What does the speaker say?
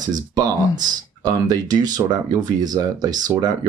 But they do sort out your visa, they sort out